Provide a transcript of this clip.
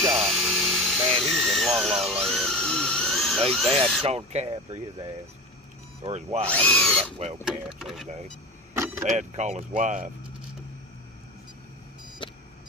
Shot. Man, he was in La La Land. They had to call Cap for his ass. Or his wife. Well, Cap, same thing. They had to call his wife.